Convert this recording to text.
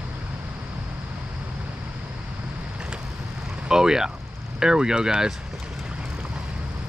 Oh yeah, there we go, guys.